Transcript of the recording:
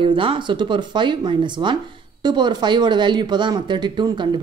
தான். So 2 power 5 minus 1, 2 power 5ஓட value இப்போ தான் நம்ம 32ன்னு கண்டுபிடிச்சோம்.